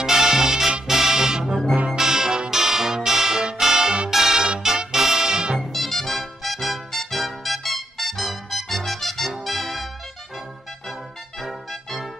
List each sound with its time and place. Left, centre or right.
0.0 s music: centre
5.6 s music: centre
11.4 s music: centre